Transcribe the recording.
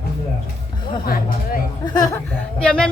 เดี๋ยวแม่น